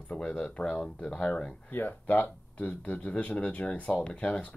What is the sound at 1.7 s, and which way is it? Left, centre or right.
Speech, left.